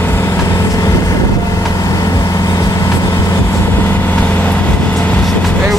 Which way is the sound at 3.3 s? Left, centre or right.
Left.